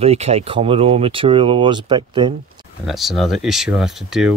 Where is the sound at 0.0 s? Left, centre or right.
Centre.